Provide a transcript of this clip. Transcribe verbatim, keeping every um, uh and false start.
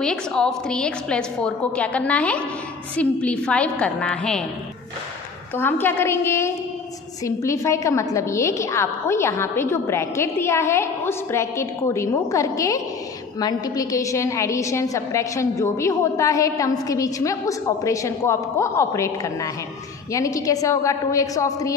X of three x plus four को क्या करना है? सिंप्लीफाई करना है। तो हम क्या करेंगे? सिंप्लीफाई का मतलब ये कि आपको यहाँ पे जो ब्रैकेट दिया है, उस ब्रैकेट को रिमूव करके multiplication, addition, subtraction जो भी होता है टर्म्स के बीच में, उस ऑपरेशन को आपको ऑपरेट करना है। यानी कि कैसे होगा? Two x of three.